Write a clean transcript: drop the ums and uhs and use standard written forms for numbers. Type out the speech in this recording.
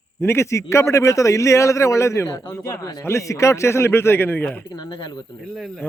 ನಿನಗೆ ಸಿಕ್ಕಾಪಟ್ಟೆ ಬೀಳ್ತದೆ ಇಲ್ಲಿ ಹೇಳಿದ್ರೆ ಒಳ್ಳೇದು ನೀನು. ಅಲ್ಲಿ ಸಿಕ್ಕಾಪಟ್ಟೆ ಸ್ಟೇಷನ್ ಬೀಳ್ತದೆ ಈಗ ನಿನಗೆ. ನನ್ನ ಚಾಲು ಗೊತ್ತುಂಟು. ಇಲ್ಲ ಇಲ್ಲ.